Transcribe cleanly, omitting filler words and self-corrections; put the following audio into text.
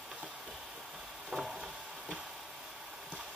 (no speech)